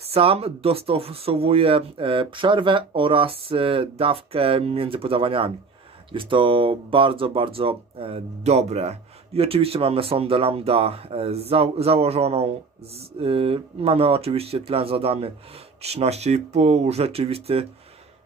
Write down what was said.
Sam dostosowuje przerwę oraz dawkę między podawaniami. Jest to bardzo, bardzo dobre. I oczywiście mamy sondę lambda założoną. Mamy oczywiście tlen zadany 13,5, rzeczywisty.